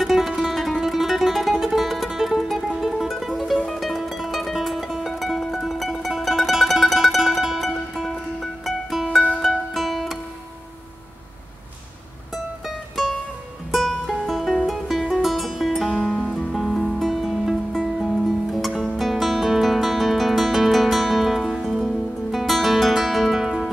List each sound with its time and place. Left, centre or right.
0.0 s music: centre
13.7 s music: centre
21.5 s music: centre
21.8 s guitar: centre